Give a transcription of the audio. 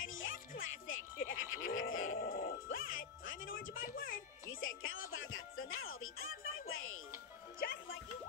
NES classic. But I'm an orange of my word. You said cowabunga, so now I'll be on my way. Just like you.